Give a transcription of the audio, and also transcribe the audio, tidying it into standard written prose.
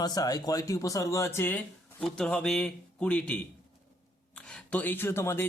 ভাষায় কয়টি উপসর্গ আছে? উত্তর হবে 20টি। তো এই ছিল তোমাদের।